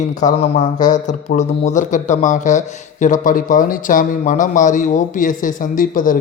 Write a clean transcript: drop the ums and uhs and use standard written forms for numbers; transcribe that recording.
காரணமாக தற்பொழுது முதற்கட்டமாக எடப்பாடி பழனிசாமி மனம் மாறி ஓபிஎஸ்ஸை சந்திப்பதற்கு.